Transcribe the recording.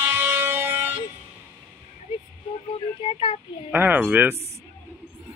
Habis bobom kereta api ya. Habis.